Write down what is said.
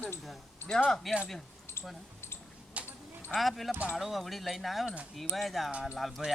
બે. બે બે. પણ આ પેલા પાડો અવળી લઈને આવ્યો ને, એવા જ આ લાલભાઈ.